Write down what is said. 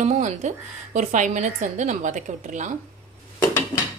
இன்னமும் வந்து ஒரு 5 மினிட்ஸ் வந்து நம்ம வதக்கி விட்டுடலாம்.